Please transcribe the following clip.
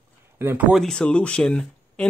And then pour the solution